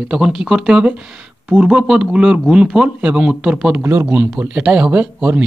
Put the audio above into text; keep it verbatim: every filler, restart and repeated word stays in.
তখন কি করতে হবে? পূর্ব পদগুলোর গুণফল এবং উত্তর পদগুলোর গুণফল, এটাই হবে ওর।